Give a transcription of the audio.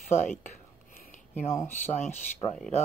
Fake. You know what I'm saying? Straight up.